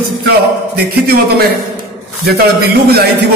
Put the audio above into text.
ଚିତ୍ର ଦେଖିଥିବ ତମେ ଯେତେବେଳେ ବିଲକୁ ଯାଇଥିବ।